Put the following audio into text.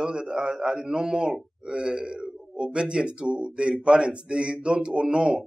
Are no more obedient to their parents. They don't know.